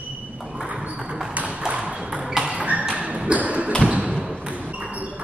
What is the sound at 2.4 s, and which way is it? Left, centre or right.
Tap, right.